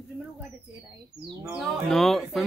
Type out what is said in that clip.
En primer lugar era él. No, fue.